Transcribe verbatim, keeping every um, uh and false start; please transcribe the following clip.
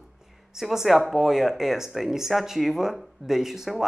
Se você apoia esta iniciativa, deixe o seu like.